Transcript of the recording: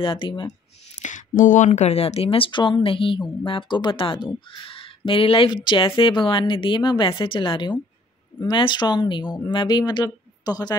जाती, मैं move on कर जाती। मैं स्ट्रॉन्ग नहीं हूँ, मैं आपको बता दूँ। मेरी लाइफ जैसे भगवान ने दी है मैं वैसे चला रही हूँ। मैं स्ट्रॉन्ग नहीं हूँ। मैं भी मतलब बहुत सारे।